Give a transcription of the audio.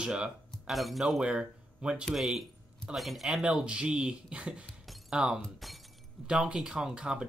Out of nowhere, went to an MLG Donkey Kong competition.